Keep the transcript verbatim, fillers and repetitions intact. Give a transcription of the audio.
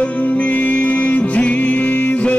Me, Jesus.